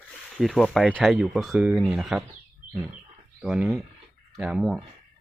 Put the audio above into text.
ที่ทั่วไปใช้อยู่ก็คือนี่นะครับ ตัวนี้ ยาม่วง